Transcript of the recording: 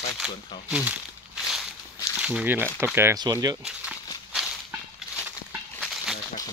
ไปสวนเขา อย่างนี้แหละเถ้าแก่สวนเยอะ ได้ค่าข